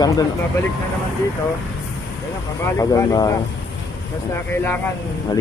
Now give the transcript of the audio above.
Babalik na naman dito. Kaya pabalik-balik lang. Basta kailangan.